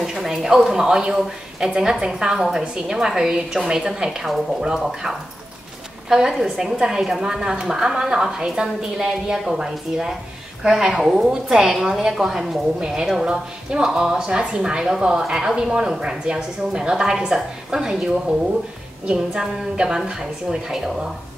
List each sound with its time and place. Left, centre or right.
0.0 s speech: centre
19.1 s speech: centre